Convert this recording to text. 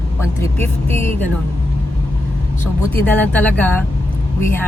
1,350, ganon. So, buti na lang talaga, we have